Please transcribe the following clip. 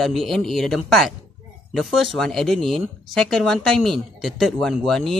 Dalam DNA ada empat. The first one adenine, second one thymine, the third one guanine.